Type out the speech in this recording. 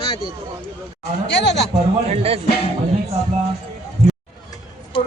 हा, देतो. घे दादा. म्हणजेच आपला.